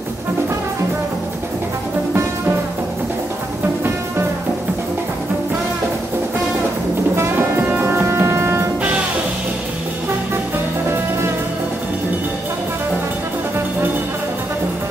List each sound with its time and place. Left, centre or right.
7.2 s music: right